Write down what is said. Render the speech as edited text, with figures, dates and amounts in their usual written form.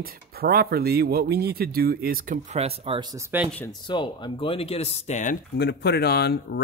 Properly, what we need to do is compress our suspension. So I'm going to get a stand. I'm going to put it on.